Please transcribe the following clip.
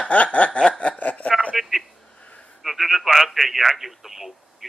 You know what I mean? So then it's like, okay, yeah, I give it some more. You